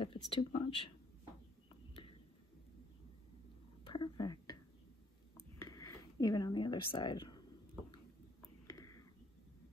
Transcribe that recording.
If it's too much. Perfect. Even on the other side.